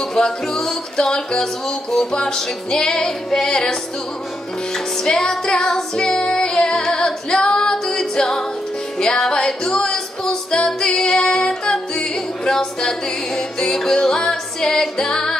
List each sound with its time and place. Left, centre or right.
0.1 s music: centre
1.4 s music: centre
4.7 s music: centre